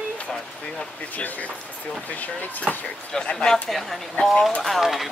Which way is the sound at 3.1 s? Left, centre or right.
Centre.